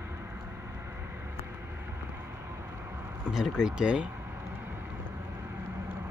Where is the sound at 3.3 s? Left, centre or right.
Centre.